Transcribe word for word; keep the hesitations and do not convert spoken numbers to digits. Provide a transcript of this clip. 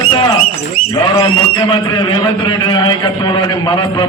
గౌరవ ముఖ్యమంత్రి రేవంత్ రెడ్డి నాయకత్వంలోని మన.